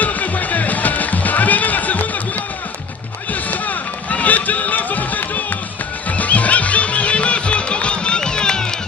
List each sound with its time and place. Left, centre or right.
0.0 s music: left
3.3 s run: left
6.0 s music: left; by 8.7 s centre